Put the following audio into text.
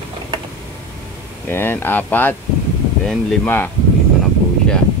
Then, apat. Then, lima. Dito na po siya.